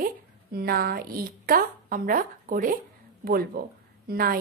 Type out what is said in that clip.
নায়িকা আমরা করে বলবো।